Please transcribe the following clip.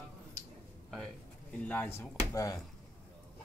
Ai, in line sum ko ba.